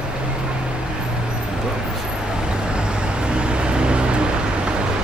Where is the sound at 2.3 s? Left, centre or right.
Right.